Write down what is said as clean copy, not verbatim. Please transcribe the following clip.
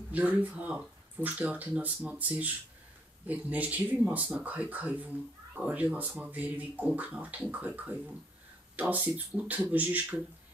Լրիվ հա, ոչ թե արդեն ասում ա ձեր այդ ներքևի մասն ա քայքայվում, այլև ասում ա վերևի կոնքն արդեն քայքայվում։ 10-ից 8-ը բժիշկը։